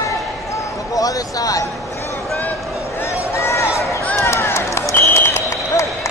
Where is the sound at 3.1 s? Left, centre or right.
Left.